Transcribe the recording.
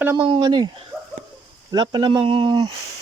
Pa namang ano eh. Wala pa namang.